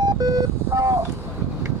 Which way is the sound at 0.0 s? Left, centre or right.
Right.